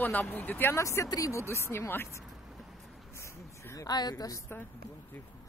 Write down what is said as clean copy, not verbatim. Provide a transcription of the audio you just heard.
Будет. Я на все три буду снимать. А это что?